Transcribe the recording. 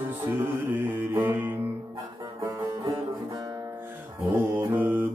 Sürerim. O mu?